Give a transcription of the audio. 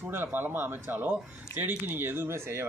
சூழலை பலமாக அமைச்சாலோ செடிக்கு நீங்கள் எதுவுமே செய்ய.